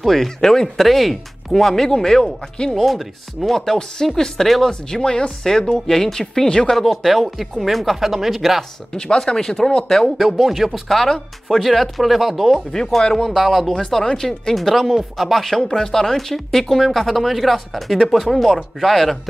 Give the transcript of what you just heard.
Eu entrei com um amigo meu aqui em Londres, num hotel 5 estrelas de manhã cedo, e a gente fingiu que era do hotel e comemos café da manhã de graça. A gente basicamente entrou no hotel, deu bom dia pros caras, foi direto pro elevador, viu qual era o andar lá do restaurante, entramos, abaixamos pro restaurante e comemos café da manhã de graça, cara. E depois fomos embora, já era.